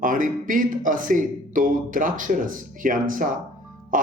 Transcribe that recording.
आणि पीत असे तो द्राक्षरस यांचा.